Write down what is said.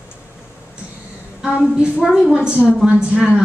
Before we went to Montana,